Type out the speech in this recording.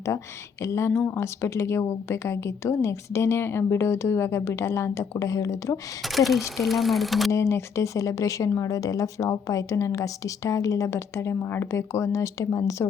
ಅಂತ ಎಲ್ಲನೂ ಹಾಸ್ಪಿಟ್ಲಿಗೆ ಹೋಗಬೇಕಾಗಿತ್ತು. ನೆಕ್ಸ್ಟ್ ಡೇನೇ ಬಿಡೋದು, ಇವಾಗ ಬಿಡಲ್ಲ ಅಂತ ಕೂಡ ಹೇಳಿದ್ರು. ಸರಿ, ಇಷ್ಟೆಲ್ಲ ಮಾಡಿದ್ಮೇಲೆ next day celebration ಮಾಡೋದೆಲ್ಲ ಫ್ಲಾಪ್ ಆಯಿತು. ನನಗೆ ಅಷ್ಟು ಇಷ್ಟ ಆಗಲಿಲ್ಲ. ಬರ್ತಡೇ ಮಾಡಬೇಕು ಅನ್ನೋಷ್ಟೇ ಮನಸ್ಸು.